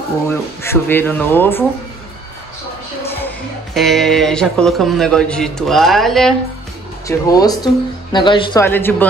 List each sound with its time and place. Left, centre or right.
0.3 s speech: centre
3.7 s a man's voice: centre
7.1 s speech: centre
8.6 s speech: centre